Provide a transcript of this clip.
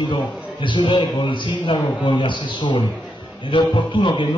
Le sue idee con il sindaco, con gli assessori, ed è opportuno che